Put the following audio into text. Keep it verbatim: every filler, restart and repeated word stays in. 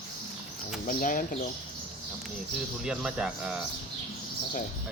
บรรยายนั้นขนม ครับนี่คือทุเรียนมาจากอ่า ใส่